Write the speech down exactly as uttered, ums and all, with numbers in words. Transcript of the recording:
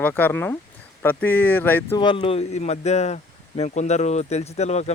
గర్వకారణం. ప్రతి రైతు వాళ్ళు ఈ మధ్య మేము కొందరు తెలిసి తెలవక.